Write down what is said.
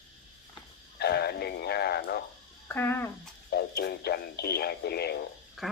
15เนาะ ค่ะ ไปเชิงจันทร์ที่หายไปแล้ว ค่